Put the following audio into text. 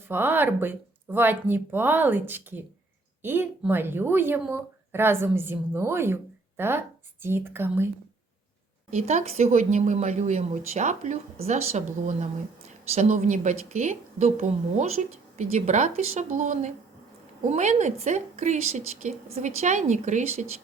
Фарби, ватні палички і малюємо разом зі мною та з дітками. І так, сьогодні ми малюємо чаплю за шаблонами. Шановні батьки допоможуть підібрати шаблони. У мене це кришечки, звичайні кришечки.